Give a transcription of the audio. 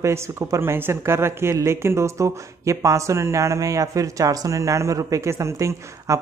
इसके ऊपर मेंशन कर रखी है, लेकिन दोस्तों ये 599 या फिर 499 रुपये के समथिंग।